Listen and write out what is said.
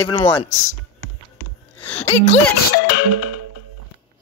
Even once. It glitched!